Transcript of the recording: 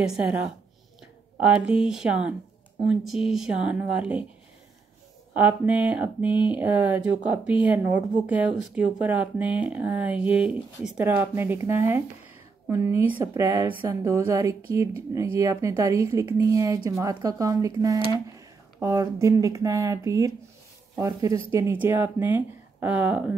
सहरा, आली शान, ऊंची शान वाले। आपने अपनी जो कॉपी है, नोटबुक है, उसके ऊपर आपने ये इस तरह आपने लिखना है, 19 अप्रैल सन 2021, ये आपने तारीख़ लिखनी है, जमात का काम लिखना है और दिन लिखना है पीर, और फिर उसके नीचे आपने।